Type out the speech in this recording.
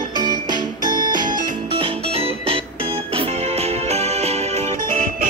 (no speech)